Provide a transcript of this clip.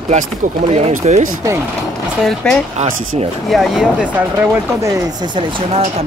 Plástico, ¿cómo le llaman ustedes? El P. Este es el P. Ah, sí, señor. Y allí donde está el revuelto, donde se selecciona también.